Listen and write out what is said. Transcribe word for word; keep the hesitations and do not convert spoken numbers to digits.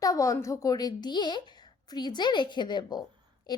বন্ধ করে দিয়ে ফ্রিজে রেখে দেব।